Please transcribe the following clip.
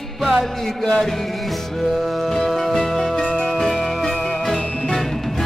παλικαρίσα.